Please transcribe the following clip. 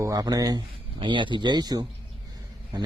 આપણે અહીંયાથી જઈશું. અને